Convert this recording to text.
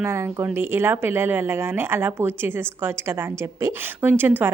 అనుకోండి, ఇలా పిల్లలు వెళ్ళగానే అలా పూజ చేసేసుకోవచ్చు కదా అని చెప్పి కొంచెం త్వరగా.